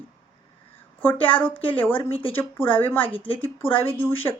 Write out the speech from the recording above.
खोटे आरोप केल्यावर मी त्याचे पुरावे मागितले, ती पुरावे देऊ शकत.